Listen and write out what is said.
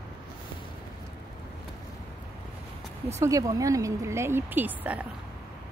이 속에 보면 민들레 잎이 있어요.